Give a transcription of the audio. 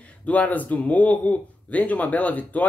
Do Haras do Morro, vem de uma bela vitória.